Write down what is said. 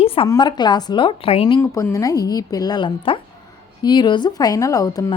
ఈ సమ్మర్ క్లాస్లో ట్రైనింగ్ పొందిన ఈ పిల్లలంతా ఈరోజు ఫైనల్ అవుతున్నారు.